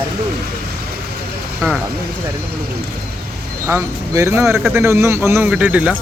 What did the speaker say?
ആ വരുന്ന ഇറക്കത്തിന്റെ ഒന്നും കിട്ടിയിട്ടില്ല.